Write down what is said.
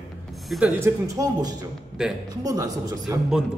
일단 이 제품 처음 보시죠? 네. 한 번도 안 써보셨어요? 한 번도.